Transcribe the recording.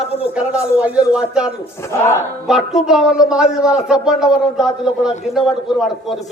కన్నడాలు అయ్యలు ఆచార్లు భట్టు భావంలో మాది వాళ్ళ సబ్బండవరం జాతిలో కూడా గిన్నె పట్టుకుని పడుకొని.